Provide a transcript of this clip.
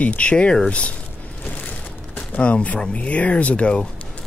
Chairs from years ago.